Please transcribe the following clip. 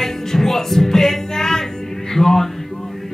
What's been and gone.